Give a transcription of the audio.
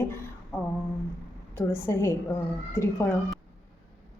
थोडंसं हे त्रिफळ.